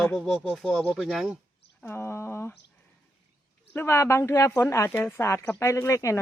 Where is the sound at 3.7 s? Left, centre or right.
Left.